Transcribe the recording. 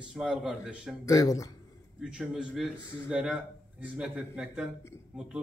İsmail kardeşim. Eyvallah. Üçümüz bir sizlere hizmet etmekten mutlu.